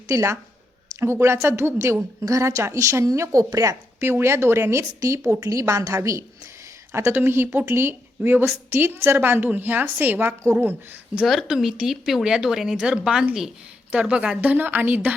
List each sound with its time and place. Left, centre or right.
0.1 s a woman's voice: right
2.2 s a woman's voice: right
11.4 s a woman's voice: centre
14.5 s speech: right